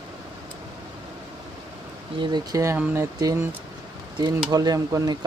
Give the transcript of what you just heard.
ये देखिए हमने तीन वॉल्यूम को निकाल।